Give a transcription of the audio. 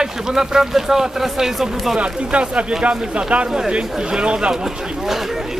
Bo naprawdę cała trasa jest obrudzona. Adidas, a biegamy za darmo dzięki Zielona Łódź.